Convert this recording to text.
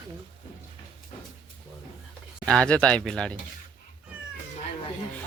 આજે તાઈ બિલાડી.